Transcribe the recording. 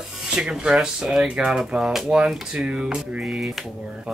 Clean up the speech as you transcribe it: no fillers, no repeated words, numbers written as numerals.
Chicken breasts, I got about 1, 2, 3, 4,